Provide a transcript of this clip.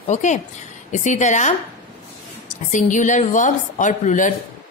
Okay, इसी तरह singular verbs और प्लूरल।